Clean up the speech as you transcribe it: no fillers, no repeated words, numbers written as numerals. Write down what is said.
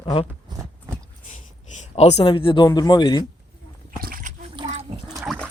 Al. Al sana bir de dondurma vereyim.